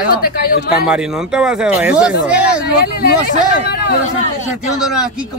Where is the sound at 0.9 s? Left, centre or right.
Centre.